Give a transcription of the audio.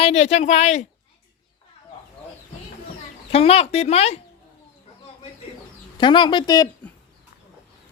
เนี่ยช่างไฟ ข้างนอกติดไหม ข้างนอกไม่ติด